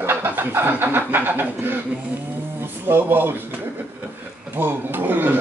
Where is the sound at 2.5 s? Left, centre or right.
Right.